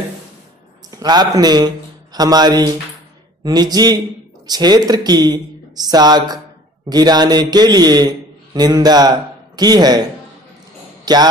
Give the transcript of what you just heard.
आपने हमारी निजी क्षेत्र की साख गिराने के लिए निंदा की है। क्या?